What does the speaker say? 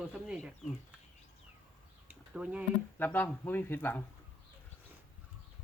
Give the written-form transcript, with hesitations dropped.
ตัวซ้ำนี่จ้ะ ตัวใหญ่ รับรองไม่มีผิดหวัง